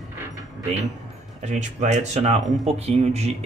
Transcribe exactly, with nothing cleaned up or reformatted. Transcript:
Bem, a gente vai adicionar um pouquinho de